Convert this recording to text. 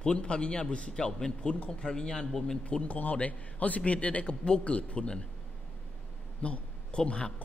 ຜົນພະວິນຍານບໍລິສຸດເຈົ້າແມ່ນຜົນຂອງພະວິນຍານ ບໍ່ແມ່ນຜົນຂອງເຮົາເດ້. ເຮົາຊິໄປເຮັດແນວໃດກໍບໍ່ເກີດຜົນນັ້ນເນາະ. ຄວາມຮັກ.